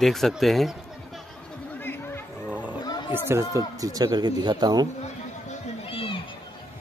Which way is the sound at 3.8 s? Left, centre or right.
Right.